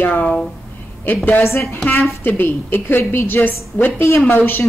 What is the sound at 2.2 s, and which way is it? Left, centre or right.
A woman's voice, left.